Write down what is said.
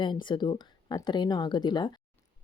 ಅನಿಸೋದು, ಆ ಥರ ಏನೂ ಆಗೋದಿಲ್ಲ.